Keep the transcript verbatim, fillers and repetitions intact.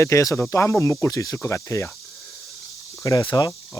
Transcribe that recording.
대해서도 또 한번 묶을 수 있을 것 같아요. 그래서.